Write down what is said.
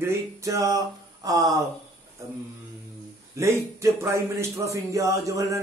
Great late Prime Minister of India Jawaharlal.